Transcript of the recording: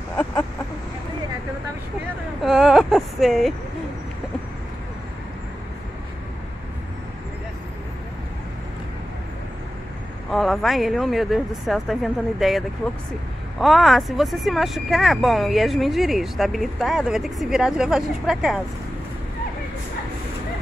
É que eu não tava esperando. Ah, sei. Ó, lá vai ele. Oh, meu Deus do céu, você tá inventando ideia. Daqui a pouco se... Ó, se você se machucar, bom, Yasmin dirige, tá habilitada, vai ter que se virar de levar a gente pra casa.